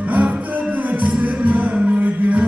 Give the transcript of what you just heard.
Αυτά τα ξένα λόγια.